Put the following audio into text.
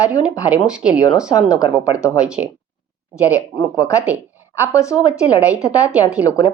ભારે મુશ્કેલીઓનો સામનો કરવો પડતો હોય છે. જ્યારે અમુક વખતે આ પશુઓ વચ્ચે લડાઈ થતાં ત્યાંથી લોકોને.